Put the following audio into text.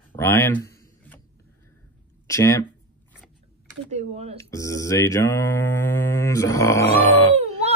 Ryan. Champ. I think they want us. Zay Jones. Oh.